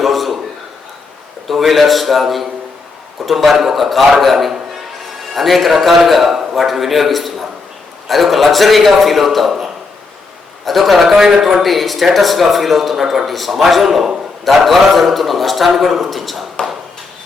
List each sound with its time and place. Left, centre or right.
0.0 s a sound: centre
1.5 s a man's voice: centre
6.3 s a sound: centre
6.7 s a man's voice: centre
10.7 s a man's voice: centre
11.1 s a man's voice: centre
11.6 s a man's voice: centre